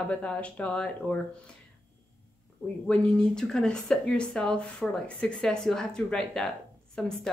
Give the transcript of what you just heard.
Sabotage thought, or when you need to kind of set yourself for like success, you'll have to write that some stuff.